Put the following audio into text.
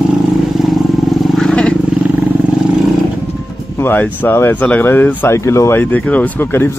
भाई साहब ऐसा लग रहा है साइकिल हो भाई, देख रहे हो इसको करीब।